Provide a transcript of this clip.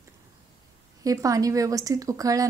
हे पाणी व्यवस्थित उकळल्यानंतर.